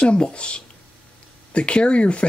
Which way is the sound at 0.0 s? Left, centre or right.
Left.